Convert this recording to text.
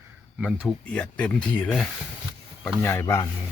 บรรทุกเอียดเต็มที่เลย ปันใหญ่บ้าน